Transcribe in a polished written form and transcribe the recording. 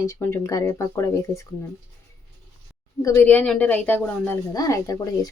కొంచెం కరివేపాకు కూడా వేసేసుకున్నాను. ఇంకా బిర్యానీ అంటే రైతా కూడా ఉండాలి కదా, రైతా కూడా.